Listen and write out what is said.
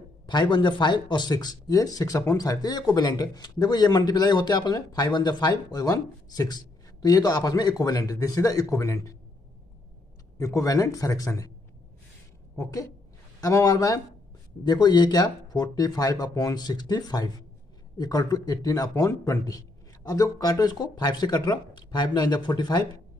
5 1 जा 5 और 6, ये 6/5, तो ये इक्विवेलेंट है। देखो ये मल्टीप्लाई होते हैं आपस में, 5 1 जा 5 और 1 6, तो ये तो आपस में इक्विवेलेंट है। This is the equivalent fraction है। ओके, अब हमारे पास देखो ये क्या 45/65 equal to 18/20। अब देखो काटो इसको, 5 से कट रहा, 5 9 जा 45।